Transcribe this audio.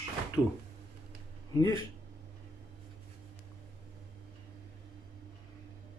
Tu. Widzisz?